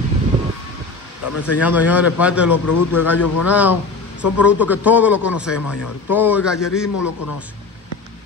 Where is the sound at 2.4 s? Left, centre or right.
Left.